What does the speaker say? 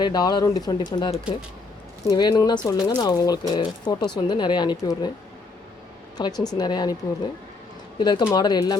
டாலரும் different டிஃப்ரெண்ட்டாக இருக்குது. நீங்கள் வேணுங்கன்னா சொல்லுங்கள், நான் உங்களுக்கு ஃபோட்டோஸ் வந்து நிறையா அனுப்பி விட்றேன். கலெக்ஷன்ஸ் நிறையா அனுப்பி விட்றேன். இதில் இருக்க மாடல் எல்லாமே.